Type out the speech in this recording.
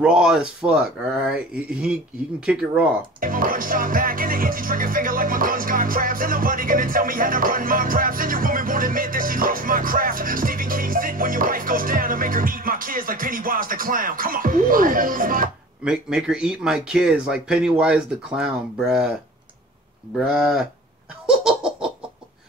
Raw as fuck, all right? He can kick it raw. My one shot back and the anti-trigger finger like my gun's got crabs. And nobody gonna tell me how to run my raps. And your woman won't admit that she loves my craft. Stephen King's it when your wife goes down and make her eat my kids like Pennywise the clown. Come on. Ooh. Make her eat my kids like Pennywise the clown, bruh. Bruh.